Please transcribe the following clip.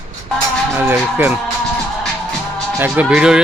দেখছেন একদম ভিডিও।